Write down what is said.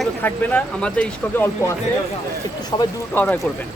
থাকবে না, আমাদের স্টকে অল্প আছে, একটু সবাই দ্রুত অর্ডার করবেন।